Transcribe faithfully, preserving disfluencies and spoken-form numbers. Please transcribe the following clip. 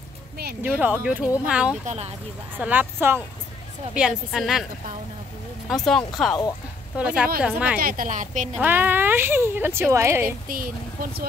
แม่น ยูทอก YouTube เฮา อยู่ตลาดที่ว่า สลับซ่อง เปลี่ยนอันนั้น กระเป๋านะ เอาซ่องเขาโทรศัพท์เครื่องใหม่ จ่ายตลาดเป็น ว้ายคนสวยเลย เต็มตีนคนสวย